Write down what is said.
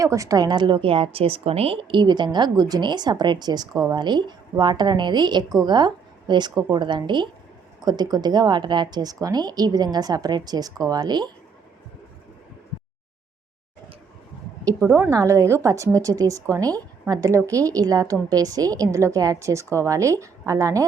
ఒక స్ట్రైనర్లోకి యాడ్ చేసుకొని ఈ విధంగా గుజ్జుని సపరేట్ చేసుకోవాలి. వాటర్ అనేది ఎక్కువగా వేసుకోకూడదండి. కొద్ది కొద్దిగా వాటర్ యాడ్ చేసుకొని ఈ విధంగా సపరేట్ చేసుకోవాలి. ఇప్పుడు 4-5 పచ్చిమిర్చి తీసుకొని మధ్యలోకి ఇలా తుంపేసి ఇందులోకి యాడ్ చేసుకోవాలి. అలానే.